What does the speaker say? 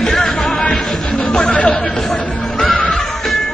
Your mind when I help you.